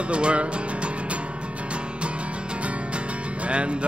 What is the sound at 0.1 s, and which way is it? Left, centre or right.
Music, right.